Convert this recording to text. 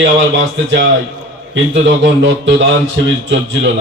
আবার বাঁচতে চাই, কিন্তু তখন রক্তদান শিবির চলছিল না।